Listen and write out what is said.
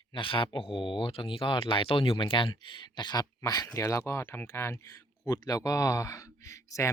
นะครับโอ้โหตรงนี้ก็หลายต้นอยู่เหมือนกันนะครับมาเดี๋ยวเราก็ทำการขุดแล้วก็ แซม